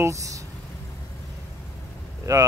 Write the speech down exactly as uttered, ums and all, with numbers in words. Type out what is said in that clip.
Uh,